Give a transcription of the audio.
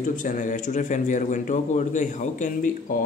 YouTube channel guys. Today friend we are going to talk about guys how can we